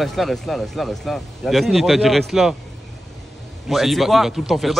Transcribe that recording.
Reste là, reste là, reste là, reste là. Yacine, il t'a dit reste là. Ouais, il va tout le temps faire ça.